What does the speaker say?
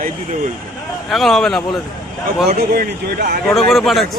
এখন হবে না, বলে দে। ফটো করে নিচ্ছি, ওইটা। ফটো করে পাঠাচ্ছি।